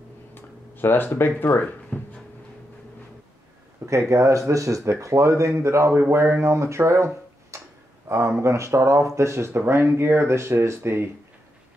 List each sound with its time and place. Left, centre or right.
0.3 s a sound: left
1.9 s a sound: left
4.1 s speech: right
7.5 s tick-tock: right
8.1 s speech: right
9.6 s speech: right